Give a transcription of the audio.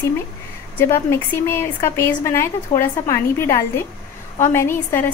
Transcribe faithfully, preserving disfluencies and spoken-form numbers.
में। जब आप मिक्सी में इसका पेस्ट बनाएं तो थोड़ा सा पानी भी डाल दें। और मैंने इस तरह।